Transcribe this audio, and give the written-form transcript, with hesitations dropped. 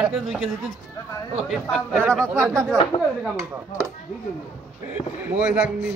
2 KG.